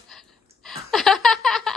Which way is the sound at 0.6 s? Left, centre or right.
Centre.